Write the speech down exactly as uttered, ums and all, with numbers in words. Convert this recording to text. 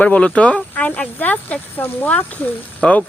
বলো তো। I'm exhausted from walking. Okay.